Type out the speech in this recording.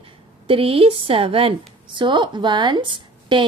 3, 7. So ones,